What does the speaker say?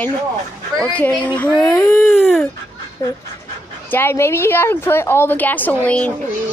Okay. Dad, maybe you gotta put all the gasoline.